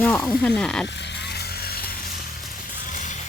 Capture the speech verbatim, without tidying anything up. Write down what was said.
ยองขนาด